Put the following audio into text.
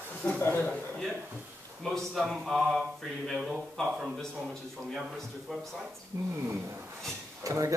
Yeah. Most of them are freely available, apart from this one, which is from the Aberystwyth website. Can I get